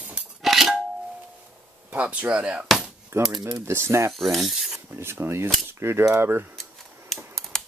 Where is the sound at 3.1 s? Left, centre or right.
Right.